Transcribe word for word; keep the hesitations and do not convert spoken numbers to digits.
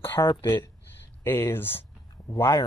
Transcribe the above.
Carpet is wire.